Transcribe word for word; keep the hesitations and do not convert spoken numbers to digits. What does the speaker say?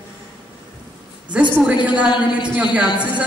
Zespół Regionalny Mietniowiacy.